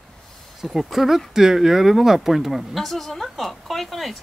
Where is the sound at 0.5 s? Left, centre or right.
Centre.